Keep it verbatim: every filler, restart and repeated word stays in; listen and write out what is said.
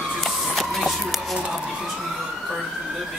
Just make sure that all the application you're currently living.